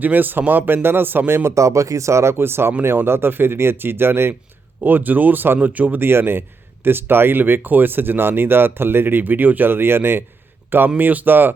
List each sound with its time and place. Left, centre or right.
0.0 s speech: right
1.5 s speech: right
6.0 s speech: right